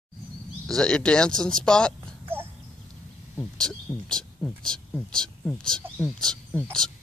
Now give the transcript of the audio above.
Is that your dancing spot?